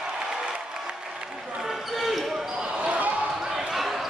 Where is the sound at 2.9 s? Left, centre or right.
Right.